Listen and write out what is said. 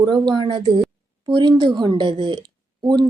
உறவானது புரிந்து கொண்டது. உன்.